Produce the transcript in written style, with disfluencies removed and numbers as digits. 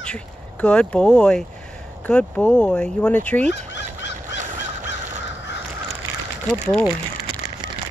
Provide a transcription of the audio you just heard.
Good boy. Good boy. You want a treat? Good boy.